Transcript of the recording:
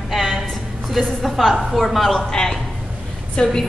And so this is the Ford Model A. So